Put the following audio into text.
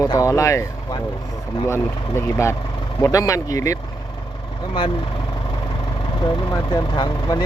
ต่อไร่ โอ้คำนวณไม่กี่บาท หมดน้ำมันกี่ลิตร น้ำมัน เติมน้ำมันเต็มถังวันนี้